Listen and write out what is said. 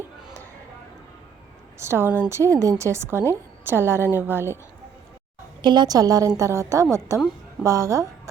Stove నుంచి దించేసుకొని చల్లారనివ్వాలి. ఇలా చల్లారిన తర్వాత మొత్తం బాగా.